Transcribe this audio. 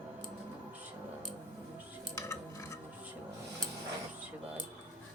নমঃ শিবায়, নমঃ শিবায়, নমঃ শিবায়, নমঃ শিবায়।